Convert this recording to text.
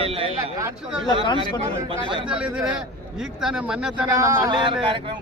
ಪಕ್ಷದಲ್ಲಿದ್ದೀರಿ. ಈಗ ತಾನೇ ಮೊನ್ನೆ ತಾನೇ ನಮ್ಮ ಹಳ್ಳಿಯಲ್ಲಿ.